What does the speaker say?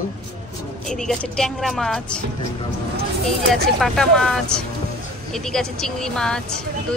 এদিকে আছে ট্যাংরা মাছ, এই যে আছে বাটা মাছ, এদিকে আছে চিংড়ি মাছ, দই।